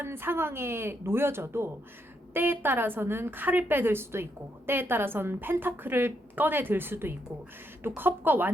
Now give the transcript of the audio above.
상황에 놓여져도 때에 따라서는 칼을 빼들 수도 있고 때에 따라서는 펜타클을 꺼내 들 수도 있고 또 컵과